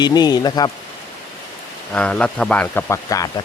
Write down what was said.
นี้นะครับ รัฐบาลก็ประกาศนะ